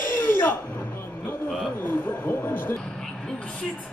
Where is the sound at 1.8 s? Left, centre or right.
Left.